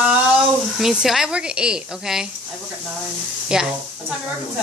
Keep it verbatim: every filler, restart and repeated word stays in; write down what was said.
Me too. I work at eight, okay? I work at nine. Yeah. What time are you working?